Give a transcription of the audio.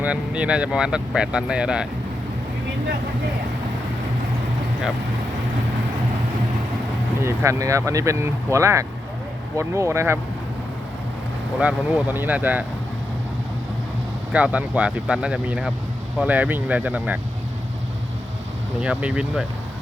งั้นนี่น่าจะประมาณสัก8 ตันน่าจะได้ ครับ นี่อีกคันหนึงครับ อันนี้เป็นหัวลาก วอลโว่นะครับ หัวลากวอลโว่ตอนนี้น่าจะ9 ตันกว่า10 ตันน่าจะมีนะครับเพราะแรวิ่งแรจะหนักๆนี่ครับมีวินด้วย